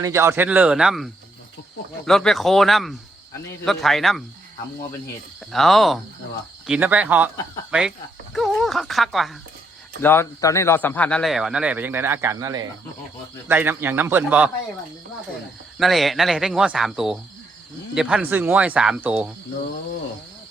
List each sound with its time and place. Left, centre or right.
0.0 s speech: centre
5.5 s speech: centre
15.8 s speech: centre